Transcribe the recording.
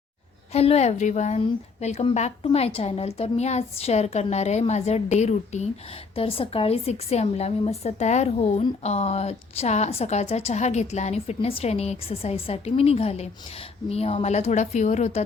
Hello everyone, welcome back to my channel. तर मी आज share करणार आहे माझं डे रुटीन. तर सकाळी 6 AMला मी मस्त तयार होऊन सकाळचा चहा घेतला आणि फिटनेस ट्रेनिंग एक्सरसाइजसाठी मी निघाले. मला थोडा फिवर होता.